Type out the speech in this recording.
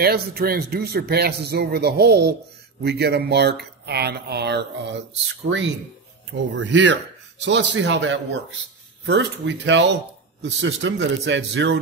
As the transducer passes over the hole, we get a mark on our screen over here. So let's see how that works. First, we tell the system that it's at 0